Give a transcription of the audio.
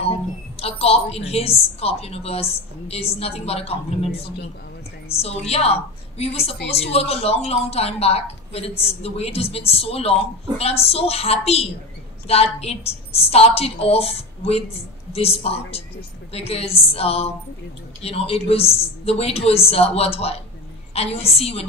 A cop in his cop universe is nothing but a compliment for me. So yeah, we were supposed to work a long, long time back, but the wait has been so long. But I'm so happy that it started off with this part because the wait was worthwhile, and you'll see when.